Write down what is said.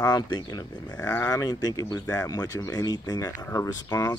I'm thinking of it, man. I didn't think it was that much of anything. Her response.